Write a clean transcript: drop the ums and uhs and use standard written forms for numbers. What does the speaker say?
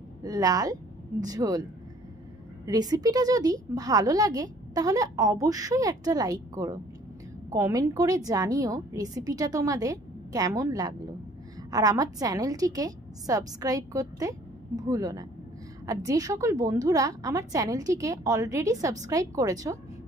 লাল ঝোল। রেসিপিটা যদি ভালো লাগে তাহলে অবশ্যই একটা লাইক করো, কমেন্ট করে জানিও রেসিপিটা তোমাদের কেমন লাগলো, আর আমার চ্যানেলটিকে সাবস্ক্রাইব করতে ভুলো না। আর যে সকল বন্ধুরা আমার চ্যানেলটিকে অলরেডি সাবস্ক্রাইব করেছো,